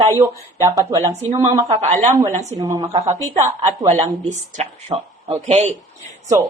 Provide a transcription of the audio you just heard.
Tayo, dapat walang sinumang makakaalam, walang sinumang makakakita, at walang distraction. Okay? So,